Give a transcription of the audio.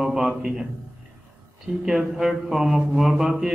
आती है, ठीक है, third form of verb आती है।